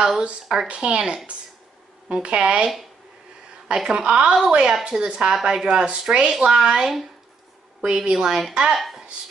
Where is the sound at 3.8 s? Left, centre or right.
Right.